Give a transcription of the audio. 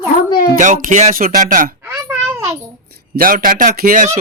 যাও খেয়ে আসো, টাটা। আমার ভালো লাগে। যাও টাটা, খেয়ে আসো।